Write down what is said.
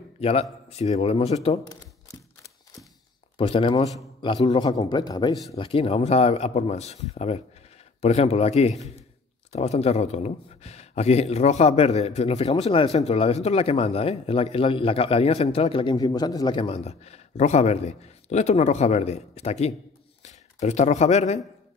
Y ahora, si devolvemos esto, pues tenemos la azul roja completa, ¿veis? La esquina. Vamos a por más. A ver, por ejemplo, aquí está bastante roto, ¿no? Aquí, roja, verde. Nos fijamos en la del centro. La del centro es la que manda, ¿eh? Es la línea central, que es la que hicimos antes, es la que manda. Roja, verde. ¿Dónde está una roja, verde? Está aquí. Pero esta roja, verde.